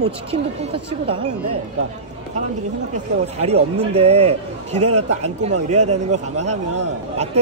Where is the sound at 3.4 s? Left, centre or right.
Right.